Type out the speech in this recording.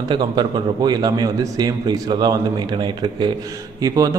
Compare பண்ணுறப்போ எல்லாமே வந்து சேம் ப்ரைஸில் தான் வந்து மெயின்டைன் ஆகிட்டுருக்கு. இப்போ வந்து.